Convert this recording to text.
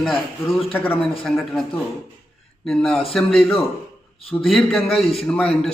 దురదృష్టకరమైన సంఘటనతో నిన్న అసెంబ్లీలో సుదీర్ఘంగా ఈ సినిమా ఇండస్ట్రీ.